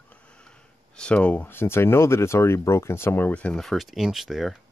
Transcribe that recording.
So since I know that it's already broken somewhere within the first inch there,